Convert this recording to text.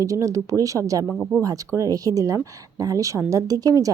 ওই জন্য দুপুরেই সব জামা কাপড় ভাঁজ করে রেখে দিলাম, নাহলে সন্ধ্যার দিকে আমি।